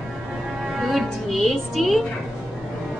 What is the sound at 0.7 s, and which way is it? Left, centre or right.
Music, centre.